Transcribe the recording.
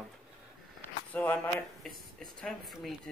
So I might. It's time for me to.